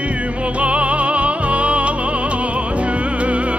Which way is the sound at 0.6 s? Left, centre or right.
Right.